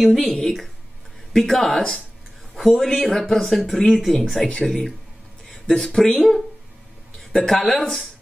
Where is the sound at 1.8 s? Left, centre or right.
Centre.